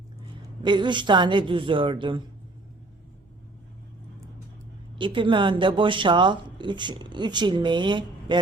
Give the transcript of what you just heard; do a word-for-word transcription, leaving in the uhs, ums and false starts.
Ve üç tane düz ördüm. İpimi önde boşal, üç, üç ilmeği.